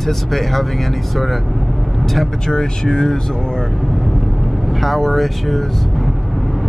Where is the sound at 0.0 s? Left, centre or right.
Centre.